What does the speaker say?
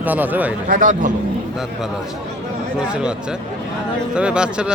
ভালো আছে ভাই? হ্যাঁ, দাঁত ভালো। দাঁত ভালো আছে, ক্রোসের বাচ্চা। তবে বাচ্চাটা।